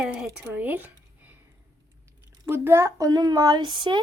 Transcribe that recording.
Batmobile. Bu da onun mavisi.